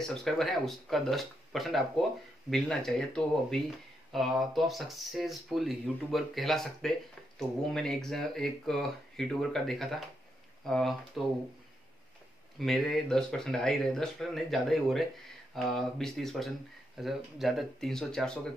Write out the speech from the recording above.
Subscriber हैं उसका 10% आपको मिलना चाहिए। तो अभी तो आप सक्सेसफुल यूट्यूबर कहला सकते। तो वो मैंने एक यूट्यूबर का देखा था, तो मेरे 10% आ ही रहे, 10% नहीं ज़्यादा ही हो रहे, 20-30%, ज़्यादा 300-400 के।